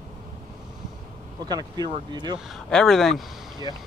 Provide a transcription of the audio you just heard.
What kind of computer work do you do? Everything. Yeah.